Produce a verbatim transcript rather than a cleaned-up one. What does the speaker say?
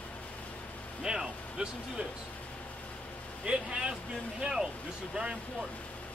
Now, listen to this. It has been held, this is very important.